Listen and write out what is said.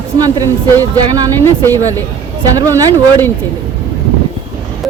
ముఖ్యమంత్రిని జగన్ అన్ననే చేయాలి, చంద్రబాబు నాయుడు ఓడించాలి.